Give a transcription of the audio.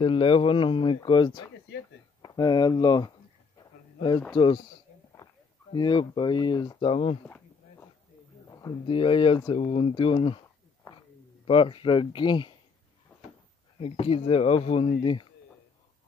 Teléfono me cuesta. Estos. Y ahí estamos. El día ya se fundió una parte aquí. Aquí se va a fundir.